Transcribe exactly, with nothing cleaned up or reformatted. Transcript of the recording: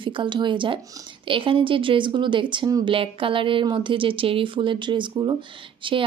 Difficult হয়ে যায়। এখানে যে ড্রেসগুলো দেখছেন, ব্ল্যাক কালারের মধ্যে যে চেরি ফুলের ড্রেসগুলো, সেই।